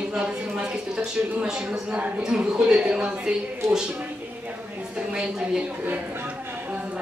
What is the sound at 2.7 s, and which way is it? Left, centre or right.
Speech, centre.